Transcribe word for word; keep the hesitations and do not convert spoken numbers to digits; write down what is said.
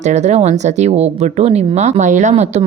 ಹೇಳಿದ್ರೆ ಒಂದ್ಸತಿ ಹೋಗ್ಬಿಟ್ಟು ನಿಮ್ಮ ಮಹಿಳಾ ಮತ್ತು.